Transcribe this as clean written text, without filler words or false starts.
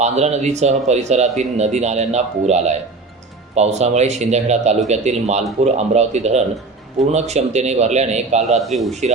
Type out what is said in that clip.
पांझरा नदीसह परिसरातील नदी नाल्यांना पूर आलाय. पावसामुळे शिंदखेडा तालुक्यातील मालपूर अमरावती धरण पूर्ण क्षमतेने भरल्याने काल रात्री उशिरा.